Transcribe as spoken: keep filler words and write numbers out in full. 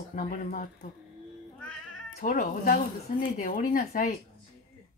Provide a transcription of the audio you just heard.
なぼるまと。ちょろおだごとすねでおりなさい。